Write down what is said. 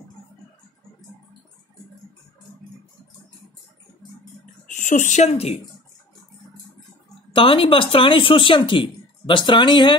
शुष्यन्ति, तानि वस्त्राणि शुष्यन्ति, वस्त्राणि है।